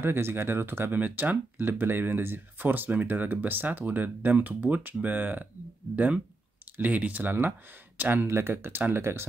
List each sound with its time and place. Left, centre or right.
0.0 s speech: right
0.9 s speech: right